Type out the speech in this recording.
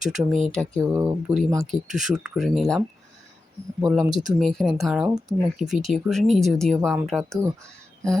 ছোটো মেয়েটাকেও, বুড়িমাকে একটু শ্যুট করে নিলাম। বললাম যে তুমি এখানে দাঁড়াও, তোমাকে ভিডিও করে নিই, যদিও বা আমরা তো।